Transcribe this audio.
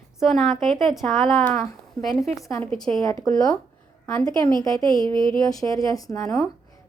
So నాకైతే చాలా benefits కనిపించాయి అటుకుల్లో, అందుకే మీకైతే ఈ వీడియో షేర్ చేస్తున్నాను.